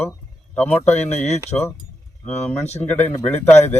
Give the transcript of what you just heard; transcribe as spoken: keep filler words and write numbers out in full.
Tomato ಇನ್ನು each, ಮೆಣಸಿನ ಗಿಡ ಇನ್ನು ಬೆಳೀತಾ ಇದೆ.